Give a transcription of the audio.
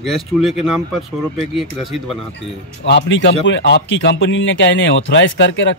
Gas चूल्हे के नाम पर 100 रुपए की एक रसीद बनाते हैं। आपकी कंपनी ने क्या इन्हें ऑथराइज करके रखा?